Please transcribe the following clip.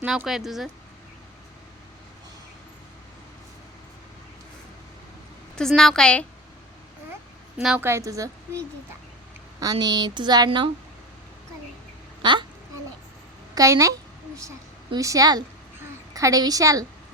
नाव काय तुझं? तुझं नाव काय आहे? नाव काय तुझं? आणि तुझं आडनाव? हा, काही नाही. विशाल खाडे विशाल.